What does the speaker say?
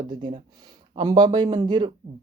पद्धतीनं. अंबाबाई मंदिर.